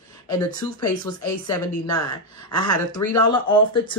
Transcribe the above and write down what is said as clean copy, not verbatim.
And the toothpaste was $8.79. I had a $3 off the